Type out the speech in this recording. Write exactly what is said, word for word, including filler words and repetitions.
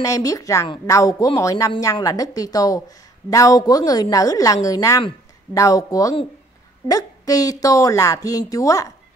Em biết rằng đầu của mọi nam nhân là Đức Kitô, đầu của người nữ là người nam, đầu của Đức Kitô là Thiên Chúa.